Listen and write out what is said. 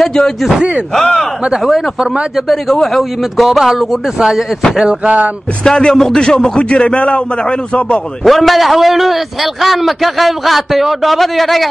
Joojisiin. Madaxweyne Farmaajo beriga wuxuu yimid goobaha lagu dhisaayo isxilqaan. Istaadiyo Muqdisho ma ku jiray meelaha uu madaxweynuhu soo booqday? War madaxweynuhu isxilqaan ma ka qayb qaatay oo dhoobada iyo dhagax?